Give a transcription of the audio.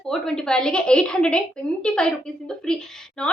425, ಅಲ್ಲಿಗೆ 825 ರುಪೀಸಿಂದು free. Not.